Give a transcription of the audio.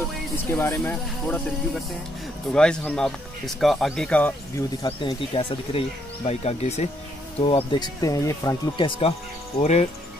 इसके बारे में थोड़ा सा रिव्यू करते हैं। तो गाइस हम अब इसका आगे का व्यू दिखाते हैं कि कैसा दिख रही है बाइक आगे से। तो आप देख सकते हैं ये फ्रंट लुक है इसका। और